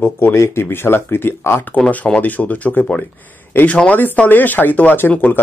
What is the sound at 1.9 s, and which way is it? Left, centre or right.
Speech, left.